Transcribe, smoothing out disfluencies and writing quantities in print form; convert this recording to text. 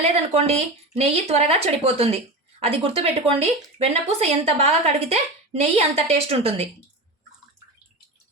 లేదనుకోండి నెయ్యి త్వరగా చెడిపోతుంది. అది గుర్తుపెట్టుకోండి. వెన్నపూస ఎంత బాగా కడిగితే నెయ్యి అంత టేస్ట్ ఉంటుంది.